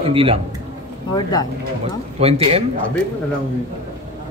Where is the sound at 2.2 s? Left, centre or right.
Right.